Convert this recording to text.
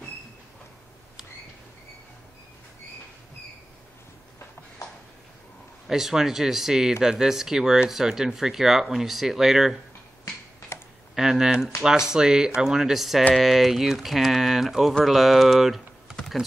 I just wanted you to see the this keyword so it didn't freak you out when you see it later. And then lastly, I wanted to say you can overload.